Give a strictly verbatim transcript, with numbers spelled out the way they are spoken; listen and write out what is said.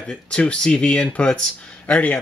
Two C V inputs. I already have